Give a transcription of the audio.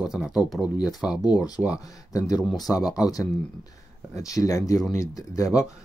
تنعطيو produit ات فابور، سواء تنديروا مسابقة هادشي اللي غنديرو نيت دابا.